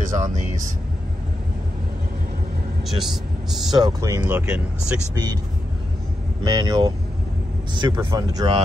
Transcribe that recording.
On these, just so clean looking. 6-speed manual, super fun to drive.